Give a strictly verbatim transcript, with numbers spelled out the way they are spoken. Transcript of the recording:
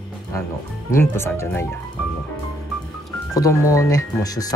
あの、妊婦さんじゃないや、あの、子供をね、もう出産。